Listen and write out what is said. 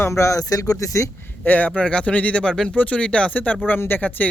আমরা সেল করতেছি, আপনারা গাঁথনি দিতে পারবেন। প্রচুর ইটা আছে। তারপর আমি দেখাচ্ছি।